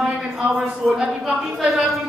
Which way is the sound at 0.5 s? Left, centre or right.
Centre.